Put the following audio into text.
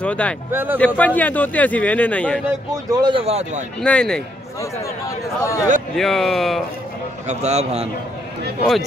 سودا ہے۔ تے پنجیاں توں اتے اسی وینے نہیں ہے۔ نہیں، کوئی تھوڑا جیہا بعد۔ نہیں، نہیں۔ جو۔ آفتاب خان۔ او۔